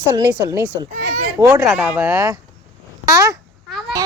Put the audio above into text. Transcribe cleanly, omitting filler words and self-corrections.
சொல்லு, நீ சொல்லு, நீ சொல்லு. ஓடுறாடா அவ. ஆ.